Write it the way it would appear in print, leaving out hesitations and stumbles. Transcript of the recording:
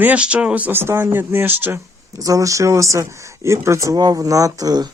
Днище, ось останнє днище залишилося, і працював над.